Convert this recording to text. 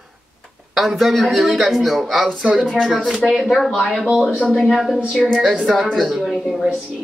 I'm very real, you guys know. I'll tell you the truth. They're liable if something happens to your hair, so they're not going to do anything risky.